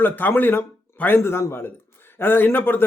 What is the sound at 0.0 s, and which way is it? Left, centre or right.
A man's voice, left.